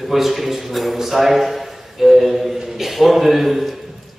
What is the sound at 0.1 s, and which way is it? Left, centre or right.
A man's voice, centre.